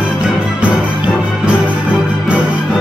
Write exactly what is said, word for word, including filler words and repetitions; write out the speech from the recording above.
(no speech)